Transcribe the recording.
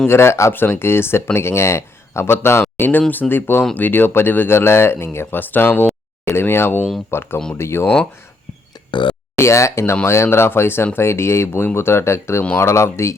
ஆப்ஷனுக்கு செட் பண்ணிக்கோங்க. அப்போ தான் மீண்டும் சந்திப்போம் வீடியோ பதிவுகளை நீங்கள் ஃபஸ்ட்டாகவும் எளிமையாகவும் பார்க்க முடியும். இந்த Mahindra 575 DI Bhoomiputra tractor model of the